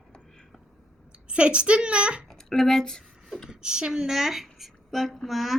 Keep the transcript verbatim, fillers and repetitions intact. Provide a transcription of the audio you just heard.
Seçtin mi? Evet. Şimdi bakma.